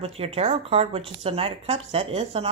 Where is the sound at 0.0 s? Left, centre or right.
Right.